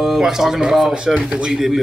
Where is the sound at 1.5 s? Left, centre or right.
Centre.